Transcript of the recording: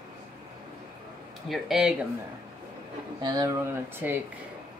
Your egg in there. And then we're going to take